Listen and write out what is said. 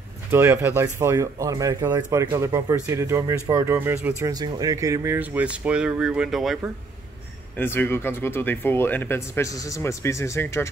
Dually off headlights, fully automatic headlights, body color bumpers, heated door mirrors, power door mirrors with turn signal indicator mirrors with spoiler rear window wiper. And this vehicle comes equipped with a four-wheel independent suspension system with speed sensing, charge.